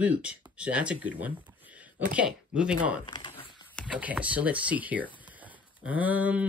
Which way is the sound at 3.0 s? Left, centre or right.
Centre.